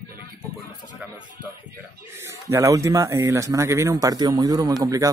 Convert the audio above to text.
El equipo pues no está sacando los resultados que esperamos. Ya la última, la semana que viene un partido muy duro, muy complicado.